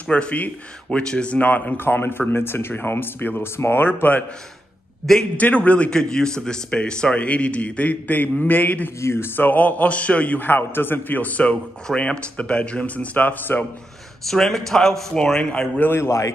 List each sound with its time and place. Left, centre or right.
0.1 s a man's voice: left
1.4 s a man's voice: left
1.8 s speech: left
5.4 s a man's voice: left
5.9 s a man's voice: centre; by 8.9 s left
9.0 s a man's voice: left
14.3 s a man's voice: centre
15.8 s speech: left